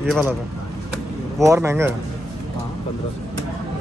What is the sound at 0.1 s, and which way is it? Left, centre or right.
Speech, centre.